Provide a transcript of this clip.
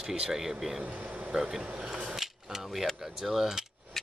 Piece right here being broken. We have Godzilla.